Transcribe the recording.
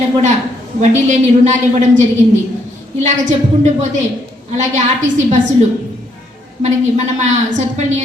కూడా వడ్డీ లేని రుణాలు ఇవ్వడం జరిగింది. ఇలాగ చెప్పుకుంటూ పోతే అలాగే ఆర్టీసీ బస్సులు మనకి మన సత్తుపల్లి.